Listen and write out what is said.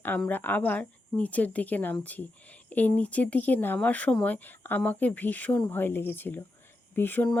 আমরা আবার নিচের দিকে নামছি। এই নিচের দিকে নামার সময় আমাকে ভীষণ ভয় লেগেছিল, ভীষণ।